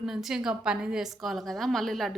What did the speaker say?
నుంచి ఇంకా పని చేసుకోవాలి కదా, మళ్ళీ లడ్డు.